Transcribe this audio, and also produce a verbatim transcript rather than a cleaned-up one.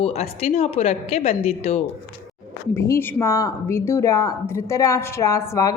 ಹಸ್ತಿನಾಪುರಕ್ಕೆ ಬಂದಿತು. ಭೀಷ್ಮ, ವಿದುರ, ಧೃತರಾಷ್ಟ್ರ ಸ್ವಾಗತ.